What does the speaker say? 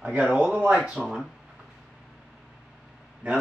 I got all the lights on. Now